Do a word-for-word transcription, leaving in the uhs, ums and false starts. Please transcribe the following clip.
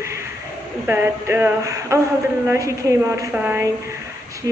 But uh, alhamdulillah, she came out fine. She